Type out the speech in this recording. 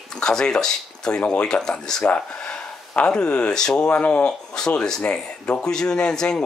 数え年というのが多かったんですが、ある昭和のそうですね60年前後。